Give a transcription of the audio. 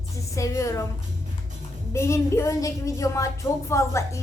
Sizi seviyorum. Benim bir önceki videoma çok fazla